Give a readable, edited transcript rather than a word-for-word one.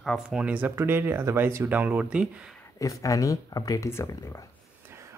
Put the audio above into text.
our phone is up to date, otherwise you download the if any update is available.